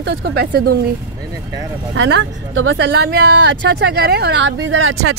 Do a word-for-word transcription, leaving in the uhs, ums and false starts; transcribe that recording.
तो उसको पैसे दूंगी, नहीं नहीं खैर है, है ना। तो बस अल्लाह मियाँ अच्छा अच्छा करे और आप भी ज़रा अच्छा।